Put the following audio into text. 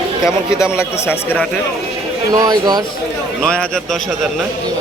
কেমন কি দাম লাগতেছে আজকের হাটে? 9-10। 9,000 10,000 না?